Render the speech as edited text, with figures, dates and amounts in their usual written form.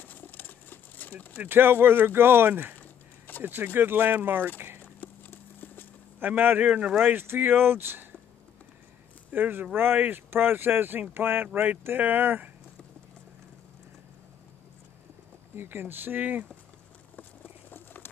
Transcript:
To tell where they're going, it's a good landmark. I'm out here in the rice fields. There's a rice processing plant right there. You can see.